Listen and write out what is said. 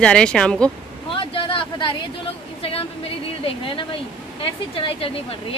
जा रहे हैं शाम को। बहुत ज्यादा आफत आ रही है। जो लोग इंस्टाग्राम पे मेरी रील देख रहे हैं ना भाई, ऐसी चढ़ाई चढ़नी पड़ रही है।